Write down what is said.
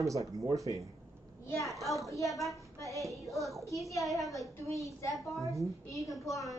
Is like morphing. Yeah. Oh, yeah. But look, can you see I have like 3 set bars? You can put on.